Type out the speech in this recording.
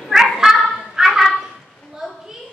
First up, I have Loki.